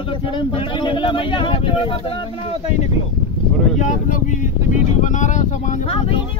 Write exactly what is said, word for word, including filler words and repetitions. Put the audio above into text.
भैया आप लोग भी वीडियो बना रहे हैं सब आगे।